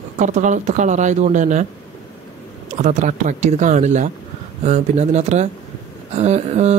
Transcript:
കറുത്ത കളറായതുകൊണ്ട് തന്നെ അതത്ര അട്രാക്റ്റ് ചെയ്ത് കാണില്ല. പിന്നെ അതിനത്ര.